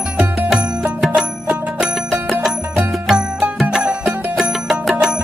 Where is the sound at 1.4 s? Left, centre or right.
Centre.